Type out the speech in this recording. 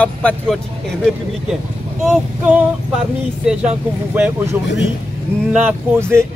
Patriotique et républicain. Aucun parmi ces gens que vous voyez aujourd'hui n'a causé.